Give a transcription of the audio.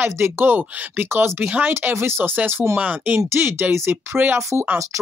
Life dey go, because behind every successful man, indeed, there is a prayerful and strong.